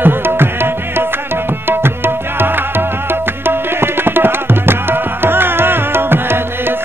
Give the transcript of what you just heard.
मैंने सनम को पूजा, जिल्ले इला बना। मैंने।